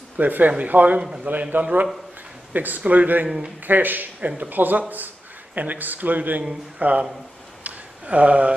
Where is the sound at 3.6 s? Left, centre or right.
Right.